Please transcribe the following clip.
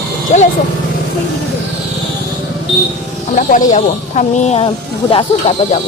চলে এসো, আমরা পরে যাবো, ঠাম্মি ঘুরে আসুক তারপর যাবো।